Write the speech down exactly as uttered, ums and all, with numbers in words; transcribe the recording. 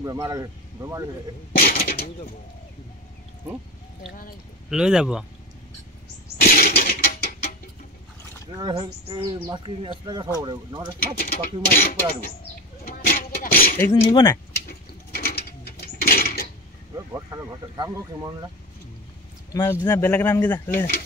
বেমাৰ লাগিছে, বেমাৰ লাগিছে। লৈ যাব। এই মাছখিনি এক্সট্ৰাকৈ খাব লাগিব, নহ'লে চব বাকী মাছ পেলাই দিব। একদিন নিব নাই? ঘৰত খালে ঘৰত যাম কিমান। মই বেলেগ এটা আনগে, যা, লৈ যা।